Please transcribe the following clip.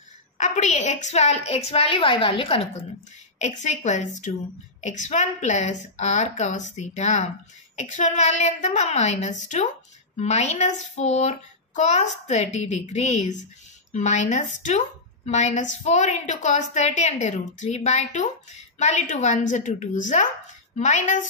అప్పుడు x value, y value కనుక్కుందాం. X equals to x1 plus r cos theta. X1 value ఎంత? -2 minus 4 cos 30 degrees. -2 minus 4 into cos 30 అంటే √3 by 2. మళ్ళీ 2 1 2 2 minus.